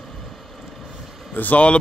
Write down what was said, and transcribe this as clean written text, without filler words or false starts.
It's all